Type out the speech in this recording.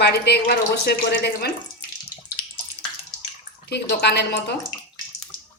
বাড়িতে একবার অবশ্যই করে দেখবেন, ঠিক দোকানের মতো।